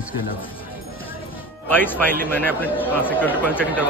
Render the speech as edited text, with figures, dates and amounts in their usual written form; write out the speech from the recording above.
Guys finally मैंने अपने security point checking करवा।